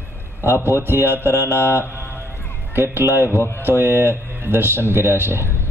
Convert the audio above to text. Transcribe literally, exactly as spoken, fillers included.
આ પોથી યાત્રાના કેટલાય ભક્તોએ દર્શન કર્યા છે.